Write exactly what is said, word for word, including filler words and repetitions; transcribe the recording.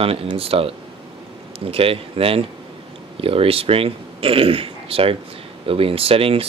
On it and install it. Okay, then you'll respring. Sorry, it'll be in settings.